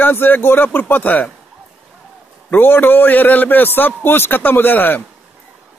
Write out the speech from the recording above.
से गोरखपुर पथ है, रोड हो या रेलवे, सब कुछ खत्म हो जा रहा है।